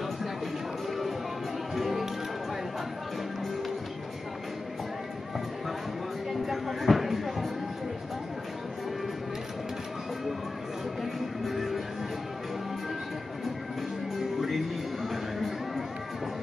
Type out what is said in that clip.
Parfois comme à la nuit. Parfois comme à la nuit. Polémique dans la nuit.